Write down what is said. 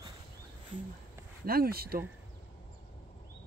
랑윤 씨도.